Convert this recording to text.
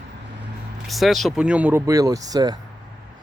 Все, що по ньому робилось, це.